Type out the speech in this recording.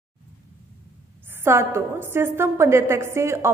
1. Sistem pendeteksi